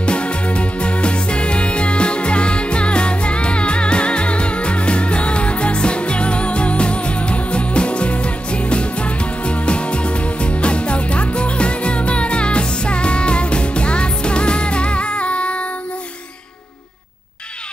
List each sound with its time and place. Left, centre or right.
0.0 s music: left